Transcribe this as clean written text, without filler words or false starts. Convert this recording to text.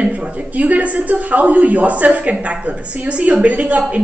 Project, you get a sense of how you yourself can tackle this. So you see, you're building up